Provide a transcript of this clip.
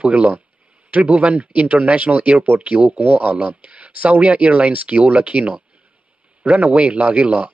Phughi lo Tribhuvan International Airport kiu kungu alo Saurya Airlines kiu lakhi no runway laghi lo.